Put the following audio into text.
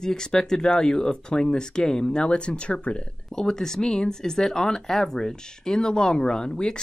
The expected value of playing this game. Now let's interpret it. Well, what this means is that on average, in the long run, we